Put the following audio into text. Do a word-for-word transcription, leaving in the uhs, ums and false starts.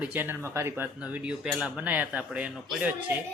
ચેનલમાં ખારી ભાતનો વિડીયો પહેલાં બનાવ્યા હતા આપણે, એનો પડ્યો જ છે.